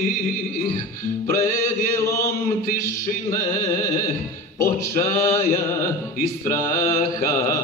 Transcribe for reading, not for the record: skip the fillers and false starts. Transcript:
Predjelom tišine, očaja i straha.